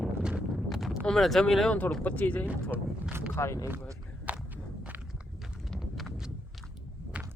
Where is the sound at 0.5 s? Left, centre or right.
Centre.